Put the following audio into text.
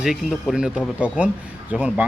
কিন্তু পরিণত হবে তখন যখন।